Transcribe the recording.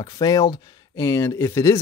Failed, and if it is